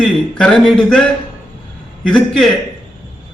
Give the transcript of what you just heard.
ಕರೆ ನೀಡಿದೆ. ಇದಕ್ಕೆ.